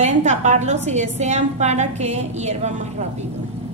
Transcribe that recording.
Pueden taparlo si desean para que hierva más rápido.